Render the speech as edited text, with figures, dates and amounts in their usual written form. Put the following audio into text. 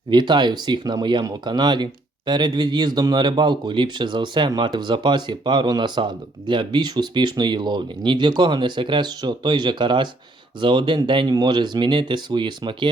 Вітаю всіх на моєму каналі. Перед від'їздом на рибалку ліпше за все мати в запасі пару насадок для більш успішної ловлі. Ні для кого не секрет, що той же карась за один день може змінити свої смаки.